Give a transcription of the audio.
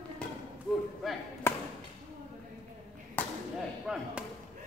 Good, back. Yeah, front.